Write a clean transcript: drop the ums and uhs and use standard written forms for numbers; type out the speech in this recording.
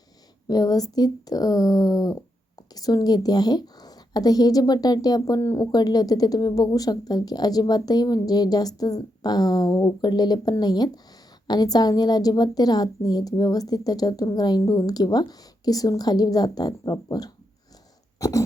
व्यवस्थित किसून घेते आहे. आता हे जे बटाटे आपण उकडले होते ते तुम्ही बघू शकता की अजिबातही म्हणजे जास्त उकडलेले पण नाही आहेत आणि चाळणीला अजिबात ते राहत नाही आहेत. व्यवस्थित त्याच्यातून ग्राइंड होऊन किंवा किसून खाली जात आहेत प्रॉपर.